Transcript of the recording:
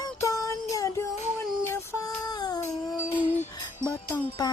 ก่อน อย่าด่วนอย่าฟ้าว บ่ต้องป